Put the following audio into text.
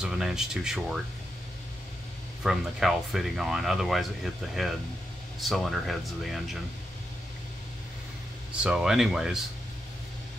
Of an inch too short from the cowl fitting on. Otherwise it hit the cylinder heads of the engine. So anyways,